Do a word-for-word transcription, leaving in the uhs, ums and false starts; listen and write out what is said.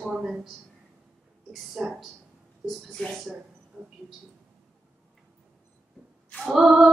Torment, except this possessor of beauty. Oh.